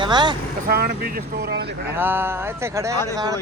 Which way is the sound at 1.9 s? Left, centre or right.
Centre.